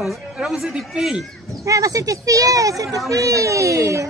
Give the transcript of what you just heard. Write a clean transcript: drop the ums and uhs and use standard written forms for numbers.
Masuk TV. Masuk TV ya, masuk TV.